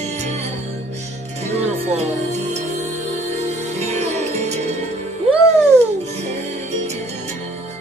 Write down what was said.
Beautiful. Woo!